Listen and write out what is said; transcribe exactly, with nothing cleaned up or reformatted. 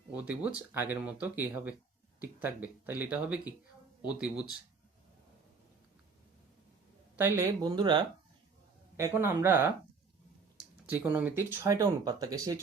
অতিভুজ আগের মতো কি হবে? ঠিক থাকবে। তাইলে এটা হবে কি? অতিভুজ। তাইলে বন্ধুরা, এখন আমরা ত্রিকোণমিতির ছয়টা অনুপাত থাকে, সেই।